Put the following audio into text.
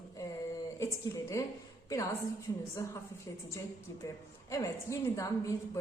Etkileri biraz yükünüzü hafifletecek gibi. Evet, yeniden bir